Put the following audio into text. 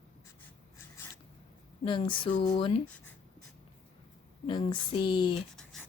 10 14